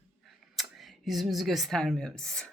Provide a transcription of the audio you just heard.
Yüzümüzü göstermiyoruz.